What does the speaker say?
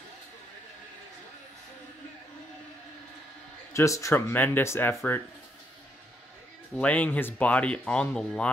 Just tremendous effort, laying his body on the line.